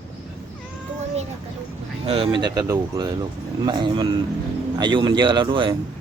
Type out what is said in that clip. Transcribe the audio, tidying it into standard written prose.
ตัวมีแต่กระดูก เออ มีแต่กระดูกเลยลูก ไม่ มันอายุมันเยอะแล้วด้วย